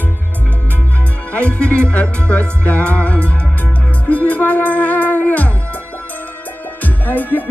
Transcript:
I see the Empress down. Keep the fire, yeah. I keep.